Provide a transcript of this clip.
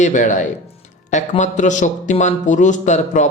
বেড়ায়। একমাত্র শক্তিমান পুরুষ তার।